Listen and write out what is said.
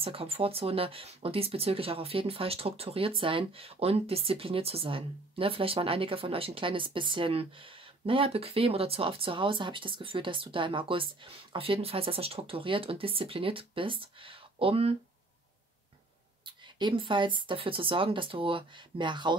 Der Komfortzone und diesbezüglich auch auf jeden Fall strukturiert sein und diszipliniert zu sein. Ne, vielleicht waren einige von euch ein kleines bisschen, naja, bequem oder zu oft zu Hause, habe ich das Gefühl, dass du da im August auf jeden Fall sehr, sehr strukturiert und diszipliniert bist, um ebenfalls dafür zu sorgen, dass du mehr raus